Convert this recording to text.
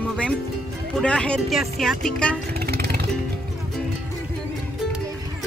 Como ven, pura gente asiática.